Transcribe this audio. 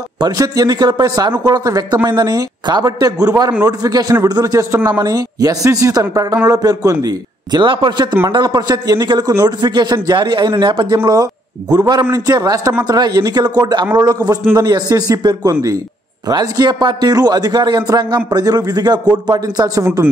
పరిషత్ ఎన్నికలపై సానుకూలత వ్యక్తమైందని, కాబట్టే గురువారం నోటిఫికేషన్ విడుదల చేస్తున్నామని ఎస్ఈసీ తన ప్రకటనలో పేర్కొంది. జిల్లా పరిషత్, మండల పరిషత్ ఎన్నికలకు నోటిఫికేషన్ జారీ అయిన నేపథ్యంలో గురువారం నుంచే రాష్ట్రమంతటా ఎన్నికల కోడ్ అమలులోకి వస్తుందని ఎస్ఈసీ పేర్కొంది. రాజకీయ పార్టీలు, అధికార యంత్రాంగం, ప్రజలు విధిగా కోడ్ పాటించాల్సి ఉంటుంది.